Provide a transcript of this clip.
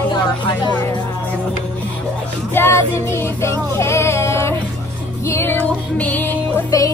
Like he doesn't even care. You, me, we're facing.